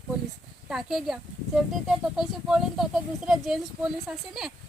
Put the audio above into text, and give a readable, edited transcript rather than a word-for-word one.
Police टाके घ्या. शेवटी ते तथशी पळीन तथे दुसरे जेंट्स पोलीस असे ने.